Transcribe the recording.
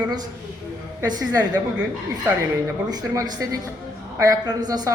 Ve sizleri de bugün iftar yemeğinde buluşturmak istedik. Ayaklarınıza sağlık.